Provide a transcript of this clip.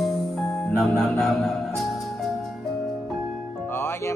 555. Đó anh em.